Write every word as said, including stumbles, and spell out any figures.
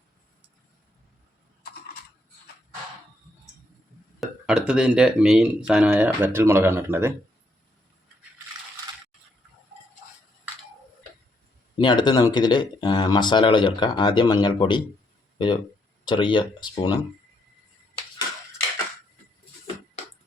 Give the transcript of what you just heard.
അടുത്തത് ഇതിന്റെ മെയിൻ സാധനമായ വറ്റൽ മുളകാണ് ഇടേണ്ടത്. ഇനി അടുത്ത് നമുക്കിതിൽ മസാലകൾ ചേർക്കാം. ആദ്യം മഞ്ഞൾപ്പൊടി ഒരു ചെറിയ സ്പൂണ്.